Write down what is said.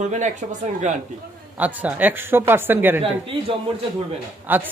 ধরবে না, 100% গ্যারান্টি। আচ্ছা, 100% গ্যারান্টি। গ্যারান্টি, জমরিচে ধরবে না। আচ্ছা।